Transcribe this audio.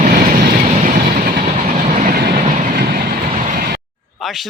Actually.